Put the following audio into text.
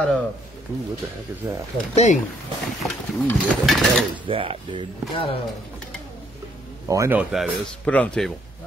Ooh, what the heck is that? A thing. Ooh, what the hell is that, dude? Oh, I know what that is. Put it on the table.